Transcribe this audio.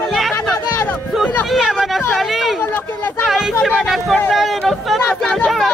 Sus tías van a salir. Ahí se van a acordar de nosotros, pero ya.